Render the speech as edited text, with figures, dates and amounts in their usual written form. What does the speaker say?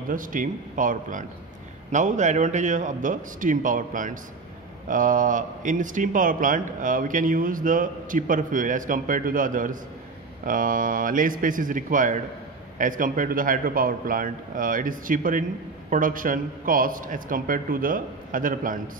The steam power plant. Now the advantage of the steam power plants. In steam power plant, we can use the cheaper fuel as compared to the others. Less space is required as compared to the hydropower plant. It is cheaper in production cost as compared to the other plants.